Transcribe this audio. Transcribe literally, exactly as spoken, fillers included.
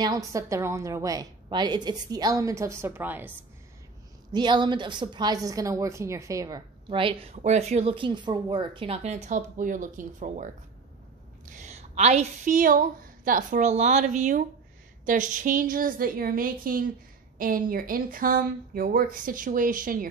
Announce that they're on their way, right? It's, it's the element of surprise. The element of surprise is gonna work in your favor, right? Or if you're looking for work, you're not gonna tell people you're looking for work. I feel that for a lot of you, there's changes that you're making in your income, your work situation, your